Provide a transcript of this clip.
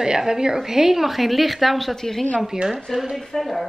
Ja, we hebben hier ook helemaal geen licht. Daarom staat die ringlamp hier. Zet het ding verder.